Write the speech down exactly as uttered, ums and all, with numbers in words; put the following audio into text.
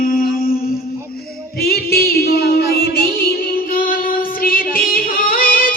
প্রীতিময় দিনগুলো স্মৃতি হয়ে।